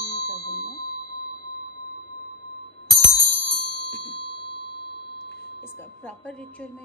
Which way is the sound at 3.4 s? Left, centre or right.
Left.